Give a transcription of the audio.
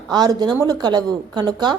6 దినములు కలవు కనుక.